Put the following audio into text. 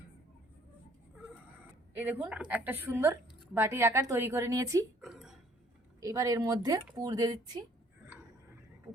এই দেখুন, একটা সুন্দর বাটির আকার তৈরি করে নিয়েছি। এবার এর মধ্যে পুর দিয়ে দিচ্ছি।